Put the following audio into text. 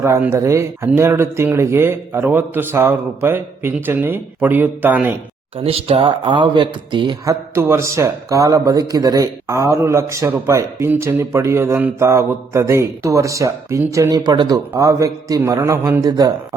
ಅಂದರೆ 12 ತಿಂಗಳಿಗೆ 60,000 ರೂಪಾಯಿ ಪಿಂಚಣಿ ಪಡೆಯುತ್ತಾನೆ. ಕನಿಷ್ಠ ಆ ವ್ಯಕ್ತಿ 10 ವರ್ಷ ಕಾಲ ಬದುಕಿದರೆ 6 ಲಕ್ಷ ರೂಪಾಯಿ ಪಿಂಚಣಿ ಪಡೆಯುವಂತಾಗುತ್ತದೆ. 10 ವರ್ಷ ಪಿಂಚಣಿ ಪಡೆದು ಆ ವ್ಯಕ್ತಿ ಮರಣ ಹೊಂದಿದ.